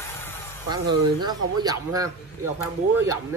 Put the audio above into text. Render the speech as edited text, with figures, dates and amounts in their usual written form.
Khoan thường thì nó không có giọng ha, giờ khoan búa nó giọng.